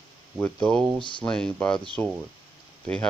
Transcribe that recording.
with those slain by the sword. They